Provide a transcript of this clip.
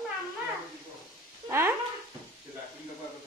ଆଁ?